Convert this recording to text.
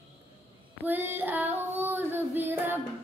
قل أعوذ برب.